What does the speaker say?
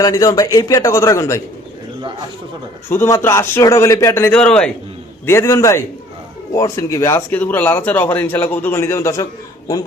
নিতে পারেন ভাই। এই পেয়ারটা কত রাখবেন ভাই? এটা হলো 800 টাকা। শুধুমাত্র 800 টাকা হলে পেয়ারটা নিতে পারবো ভাই? দিয়ে দিবেন ভাই? করছেন কি ভাই? আজকে তো পুরো লালাচার অফার ইনশাল্লাহ কবুতরগুলো নিতে পারেন দর্শক।